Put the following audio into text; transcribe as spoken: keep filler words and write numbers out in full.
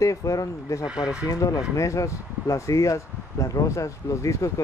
Fueron desapareciendo las mesas, las sillas, las rosas, los discos.